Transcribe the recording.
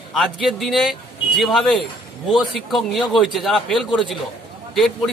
আজকের দিনে যেভাবে ভুয়ো শিক্ষক নিয়োগ হয়েছে, যারা ফেল করেছিল টেট।